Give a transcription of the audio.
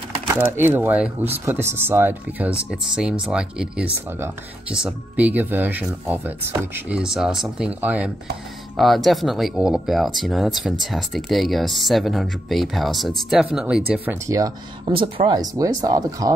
But either way, we'll just put this aside because it seems like it is Slugga, just a bigger version of it, which is something I am definitely all about. You know, that's fantastic. There you go, 700 B power. So it's definitely different here. I'm surprised. Where's the other card?